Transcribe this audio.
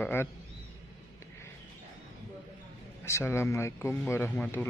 Assalamualaikum warahmatullahi.